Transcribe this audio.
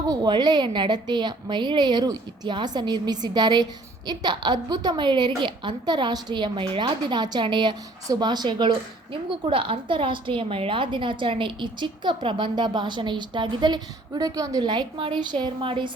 ಹಾಗೂ ಒಳ್ಳೆಯ ನಡತೆಯ ಮಹಿಳೆಯರು ಇತಿಹಾಸ ನಿರ್ಮಿಸಿದ್ದಾರೆ. ಇಂಥ ಅದ್ಭುತ ಮಹಿಳೆಯರಿಗೆ ಅಂತಾರಾಷ್ಟ್ರೀಯ ಮಹಿಳಾ ದಿನಾಚರಣೆಯ ಶುಭಾಶಯಗಳು. ನಿಮಗೂ ಕೂಡ ಅಂತಾರಾಷ್ಟ್ರೀಯ ಮಹಿಳಾ ದಿನಾಚರಣೆ ಈ ಚಿಕ್ಕ ಪ್ರಬಂಧ ಭಾಷಣ ಇಷ್ಟ ಆಗಿದ್ದಲ್ಲಿ ವಿಡಿಯೋಕ್ಕೆ ಒಂದು ಲೈಕ್ ಮಾಡಿ, ಶೇರ್ ಮಾಡಿ.